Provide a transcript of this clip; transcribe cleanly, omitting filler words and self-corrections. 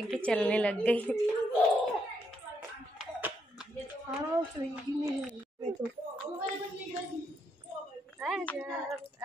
के चलने लग गई।